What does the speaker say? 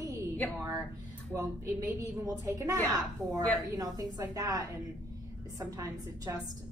Or, well, it maybe even we'll take a nap, or, you know, things like that. And sometimes it just